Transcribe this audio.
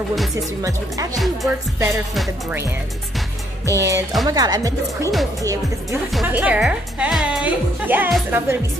Women's History Month, which actually works better for the brand. And oh my God, I met this queen over here with this beautiful hair. Hey. Yes, and I'm going to be